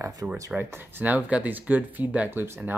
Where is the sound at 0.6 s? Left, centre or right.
Right.